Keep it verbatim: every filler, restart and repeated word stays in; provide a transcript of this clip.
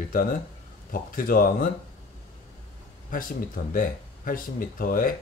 일단은 덕트 저항은 팔십 미터인데 팔십 미터에.